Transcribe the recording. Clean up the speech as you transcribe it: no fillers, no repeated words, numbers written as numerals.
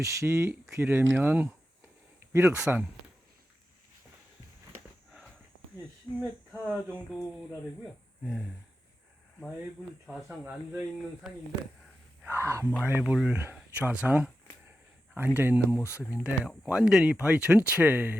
시 귀래면 미륵산. 예, 10m 정도라고요. 예. 마애불 좌상 앉아 있는 상인데. 야, 마애불 좌상 앉아 있는 모습인데 완전히 바위 전체.